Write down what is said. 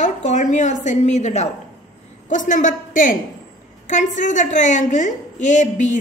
Call me or send me the doubt. Question number 10. Consider the triangle ABC.